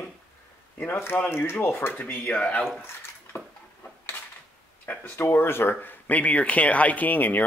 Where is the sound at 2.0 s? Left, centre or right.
Left.